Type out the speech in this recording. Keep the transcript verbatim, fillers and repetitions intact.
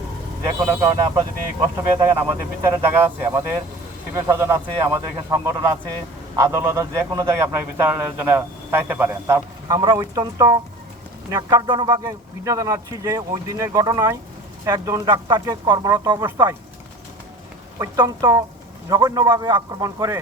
যে কোনো কারণে আপনারা যদি কষ্ট পেয়ে থাকেন, আমাদের বিচারের জায়গা আছে, আমাদের সিভিল সার্জন আছে, আমাদের এখানে সংগঠন আছে, আদালত আছে, যে কোনো জায়গায় আপনার বিচারের জন্য চাইতে পারেন। তার আমরা অত্যন্ত ন্যাক্কারজনকভাবে ঘৃণা জানাচ্ছি যে ওই দিনের ঘটনায় একজন ডাক্তারকে কর্মরত অবস্থায় অত্যন্ত জঘন্যভাবে আক্রমণ করে।